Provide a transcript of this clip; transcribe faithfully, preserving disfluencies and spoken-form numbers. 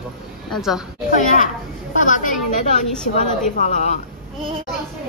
那走，汤圆，爸爸带你来到你喜欢的地方了啊。